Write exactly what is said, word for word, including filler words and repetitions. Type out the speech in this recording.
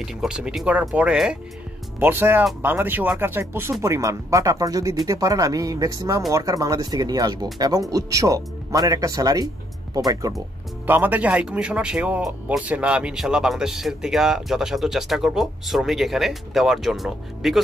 Meeting করছে। Meeting করার পরে বলছে বাংলাদেশি ওয়ার্কার চাই প্রচুর পরিমাণ, বাট আপনারা যদি দিতে পারেন আমি ম্যাক্সিমাম ওয়ার্কার বাংলাদেশ থেকে নিয়ে আসবো এবং উচ্চ মানের একটা স্যালারি প্রোভাইড করব। তো আমাদের যে হাই কমিশনার সেও বলছে না, আমি ইনশাল্লাহ বাংলাদেশের থেকে যথাসাধ্য চেষ্টা করব শ্রমিক এখানে দেওয়ার জন্য, because.